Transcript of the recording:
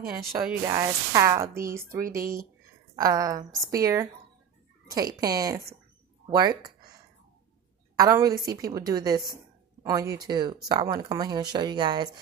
And show you guys how these 3D spear cake pans work. I don't really see people do this on YouTube, so I want to come on here and show you guys.